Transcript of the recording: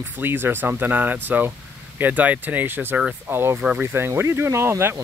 Fleas or something on it, so we had diatomaceous earth all over everything. What are you doing all on that one?